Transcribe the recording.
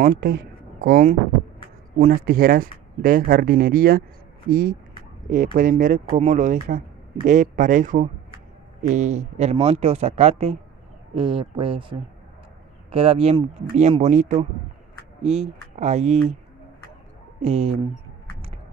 Monte con unas tijeras de jardinería y pueden ver cómo lo deja de parejo el monte o zacate, pues queda bien, bien bonito y ahí.